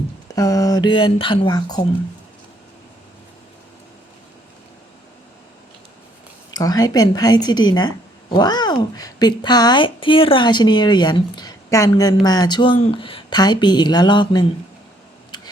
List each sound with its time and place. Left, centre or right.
0.3 s speech: centre
6.5 s speech: centre
15.3 s tick: centre